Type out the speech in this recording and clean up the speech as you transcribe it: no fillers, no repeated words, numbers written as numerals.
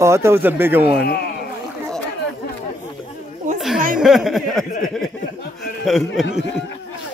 Oh, I thought it was a bigger one. What's climbing?